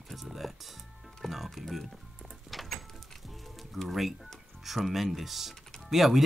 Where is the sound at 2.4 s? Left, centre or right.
Centre.